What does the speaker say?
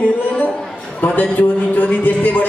मिल्दैन। त त चोरी चोरी त्यस्तै।